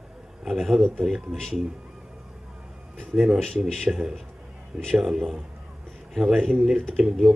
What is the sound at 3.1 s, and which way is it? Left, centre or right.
Speech, centre.